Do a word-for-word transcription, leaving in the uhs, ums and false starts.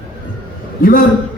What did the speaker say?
இவர்.